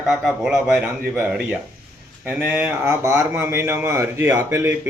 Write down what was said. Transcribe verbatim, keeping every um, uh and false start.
કાકા ભોળાભાઈ રામજીભાઈ હડિયા, એને આ બારમા મહિનામાં અરજી આપેલી.